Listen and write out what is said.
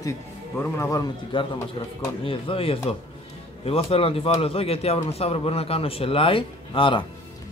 Μπορούμε να βάλουμε την κάρτα μας γραφικών ή εδώ ή εδώ. Εγώ θέλω να τη βάλω εδώ, γιατί αύριο μεθαύριο μπορεί να κάνω SLI. Άρα.